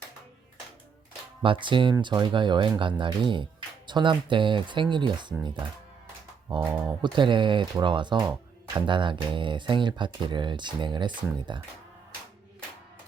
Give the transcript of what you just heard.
마침 저희가 여행 간 날이 처남댁 생일이었습니다. 호텔에 돌아와서 간단하게 생일 파티를 진행을 했습니다.